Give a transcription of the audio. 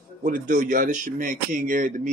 What it do, y'all? This your man King Eric the.